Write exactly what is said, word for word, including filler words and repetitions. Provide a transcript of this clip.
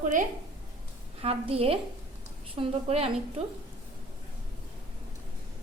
করে হাত দিয়ে সুন্দর করে আমি একটু।